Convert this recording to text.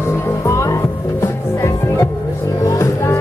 She's hot, she's sexy, she loves that.